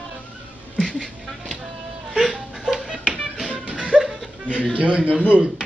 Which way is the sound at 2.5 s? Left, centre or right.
Centre.